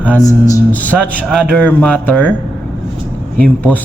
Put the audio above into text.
And such other matter imposed.